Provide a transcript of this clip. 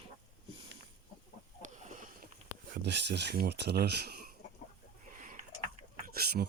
Arkadaşlar yumurtalar bir kısmı.